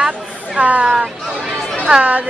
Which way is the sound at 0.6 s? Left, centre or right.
Right.